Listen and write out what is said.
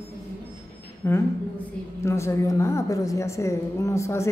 No se vio nada, pero sí hace